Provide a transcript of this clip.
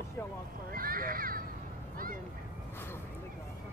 Show off first. Yeah. And then liquor.